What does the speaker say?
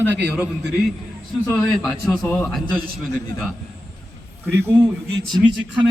편하게 여러분들이 순서에 맞춰서 앉아주시면 됩니다. 그리고 여기 지미집 카메라.